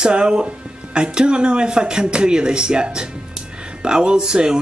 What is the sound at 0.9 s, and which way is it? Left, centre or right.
Speech, right.